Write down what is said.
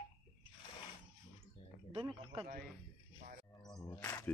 Домик крокодила.